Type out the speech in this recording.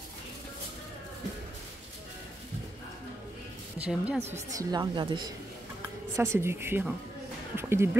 J'aime bien ce style-là, regardez. Ça, c'est du cuir. Hein. Franchement, il est bleu.